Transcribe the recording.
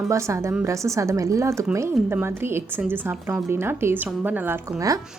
சாம்பார் சாதம், ரச சாதம் எல்லாத்துக்குமே இந்த மாதிரி எக் செஞ்சு சாப்பிட்டோம் அப்படின்னா டேஸ்ட் ரொம்ப நல்லாயிருக்குங்க.